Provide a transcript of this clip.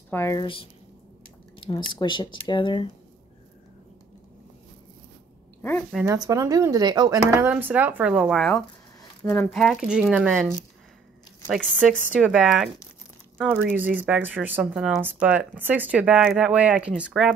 Pliers. I'm gonna squish it together. All right, and that's what I'm doing today. Oh, and then I let them sit out for a little while. And then I'm packaging them in like 6 to a bag. I'll reuse these bags for something else, but 6 to a bag. That way I can just grab